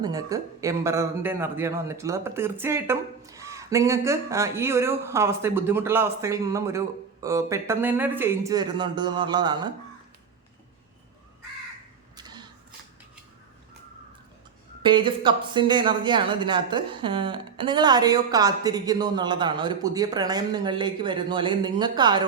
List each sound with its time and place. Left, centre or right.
0.0 s speech: centre
12.1 s a sound: centre
14.8 s speech: centre